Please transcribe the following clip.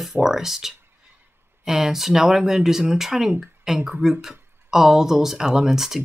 Forest. And so now what I'm going to do is I'm going to try and group all those elements together.